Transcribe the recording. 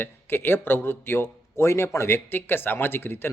કે એ પ્રવૃત્તિઓ કોઈને પણ વ્યક્તિગત કે સામાજિક રીતે.